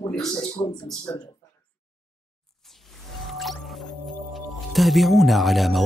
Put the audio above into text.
واللي خصها تكون بالنسبة. تابعونا على.